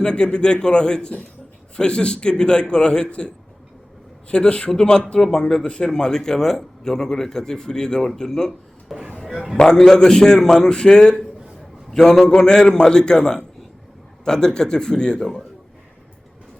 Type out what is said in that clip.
হাসিনাকে বিদায় করা হয়েছে, ফ্যাসিস্টকে বিদায় করা হয়েছে, সেটা শুধুমাত্র বাংলাদেশের মালিকানা জনগণের কাছে ফিরিয়ে দেওয়ার জন্য, বাংলাদেশের মানুষের জনগণের মালিকানা তাদের কাছে ফিরিয়ে দেওয়া।